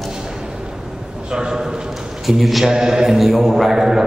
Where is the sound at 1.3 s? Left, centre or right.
Centre.